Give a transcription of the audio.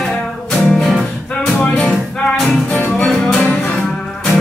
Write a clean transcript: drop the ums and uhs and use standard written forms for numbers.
The more you fight, the more you'll find.